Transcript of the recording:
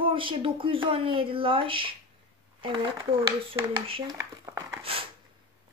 Porsche 917 Lush. Evet, doğru söylemişim.